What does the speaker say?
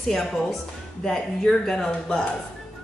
Samples that you're gonna love.